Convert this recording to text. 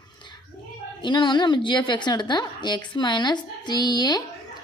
இன்னொன்று வந்து நம்ம ஜி ஆஃப் எக்ஸ்னு எடுத்தால் X minus three ஏ.